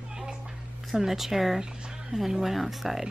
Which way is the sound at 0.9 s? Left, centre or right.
Centre.